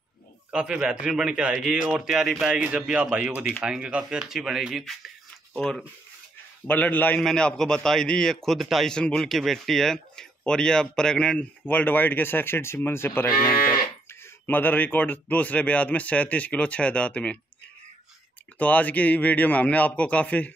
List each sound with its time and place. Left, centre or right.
0.5 s a man's voice: centre
2.5 s a man's voice: centre
5.6 s speech: centre
6.7 s speech: left
7.2 s speech: centre
8.8 s speech: centre
11.6 s speech: left
14.4 s speech: left
18.6 s speech: left